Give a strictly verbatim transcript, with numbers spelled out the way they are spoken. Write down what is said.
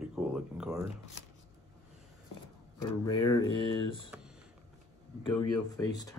Pretty cool looking card. Our rare is Gogyo Face.